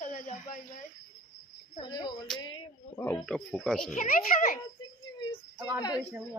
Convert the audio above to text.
ওটা ফোকাস। এখানেই খাবে।